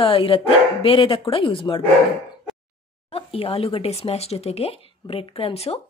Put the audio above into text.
ಇರುತ್ತೆ, ಬೇರೆದಕ್ಕೆ ಕೂಡ ಯೂಸ್ ಮಾಡ್ಬೋದು. ಈ ಆಲೂಗಡ್ಡೆ ಸ್ಮ್ಯಾಶ್ ಜೊತೆಗೆ ಬ್ರೆಡ್ ಕ್ರಮ್ಸು.